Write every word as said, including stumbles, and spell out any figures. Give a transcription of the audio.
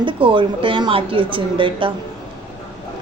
രണ്ട് കോഴിമുട്ട ഞാൻ മാറ്റി വെച്ചിട്ടുണ്ട് കേട്ടോ.